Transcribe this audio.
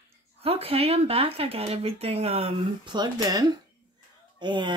Okay, I'm back. I got everything plugged in. And